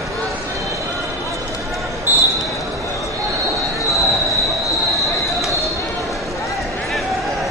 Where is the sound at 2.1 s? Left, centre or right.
Right.